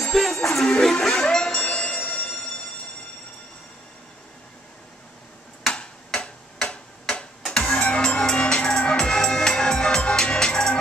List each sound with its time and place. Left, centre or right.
0.0 s music: centre
5.7 s tick-tock: centre